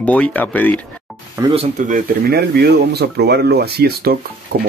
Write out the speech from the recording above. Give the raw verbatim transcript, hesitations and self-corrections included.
Voy a pedir. Amigos, antes de terminar el video vamos a probarlo así stock como